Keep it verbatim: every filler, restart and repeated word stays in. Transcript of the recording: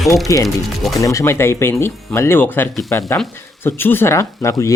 Okay అండి, ఒక నిమిషం అయితే అయిపోయింది. మళ్ళీ ఒకసారి తిప్పేద్దాం. సో చూసారా, నాకు.